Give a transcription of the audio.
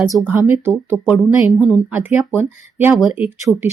जो घाम येतो तो पडू नये म्हणून आधी आपण यावर एक छोटी.